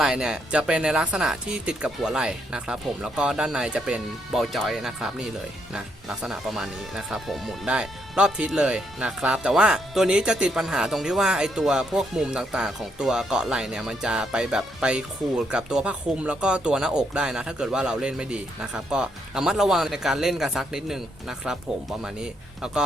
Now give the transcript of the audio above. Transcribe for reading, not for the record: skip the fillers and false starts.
ไหล่เนี่ยจะเป็นในลักษณะที่ติดกับหัวไหล่นะครับผมแล้วก็ด้านในจะเป็น ball joint นะครับนี่เลยนะลักษณะประมาณนี้นะครับผมหมุนได้รอบทิศเลยนะครับแต่ว่าตัวนี้จะติดปัญหาตรงที่ว่าไอตัวพวกมุมต่างๆ ของตัวเกาะไหล่เนี่ยมันจะไปแบบไปขูดกับตัวผ้าคลุมแล้วก็ตัวหน้าอกได้นะถ้าเกิดว่าเราเล่นไม่ดีนะครับก็ระมัดระวังในการเล่นกันสักนิดนึงนะครับผมประมาณนี้แล้วก็